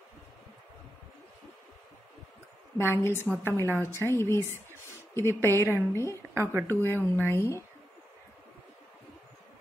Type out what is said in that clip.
Bangles మొత్తం ఇలా వచ్చాయి. ఇవి పేర్ అండి, ఒక 2 ఉన్నాయి.